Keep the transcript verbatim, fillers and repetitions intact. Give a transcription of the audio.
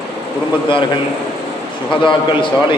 குடும்பத்தார்கள், சுஹதாக்கள், சாலி.